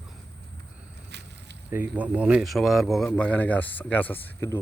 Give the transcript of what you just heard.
এই বনে সবার বাগানে গাছ গাছ আছে, কিন্তু।